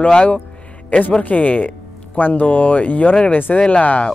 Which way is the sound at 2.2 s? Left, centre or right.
Left.